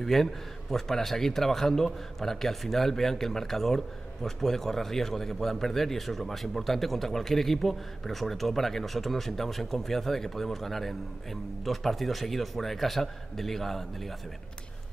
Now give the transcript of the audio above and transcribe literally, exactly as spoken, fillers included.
Bien, pues para seguir trabajando, para que al final vean que el marcador pues puede correr riesgo de que puedan perder, y eso es lo más importante contra cualquier equipo, pero sobre todo para que nosotros nos sintamos en confianza de que podemos ganar en, en dos partidos seguidos fuera de casa de Liga, de Liga A C B.